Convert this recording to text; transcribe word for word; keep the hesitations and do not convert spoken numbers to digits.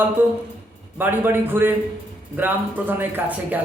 গল্প বাড়ি বাড়ি ঘুরে গ্রাম প্রধানের কাছে গেল।